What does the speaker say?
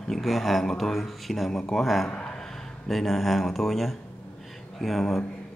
Những cái hàng của tôi khi nào mà có hàng. Đây là hàng của tôi nhé. Khi nào mà.